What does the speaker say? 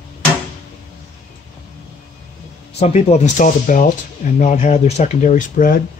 Some people have installed the belt and not had their secondary spread.